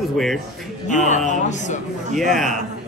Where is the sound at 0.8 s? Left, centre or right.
Left.